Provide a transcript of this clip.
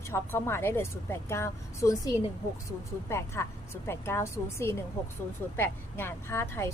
ช็อปเข้ามาได้เลย 089 041 6008 ค่ะ 089 041 6008 งานผ้าไทย